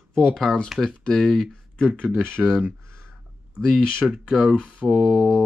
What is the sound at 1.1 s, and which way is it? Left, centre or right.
Mantra, centre.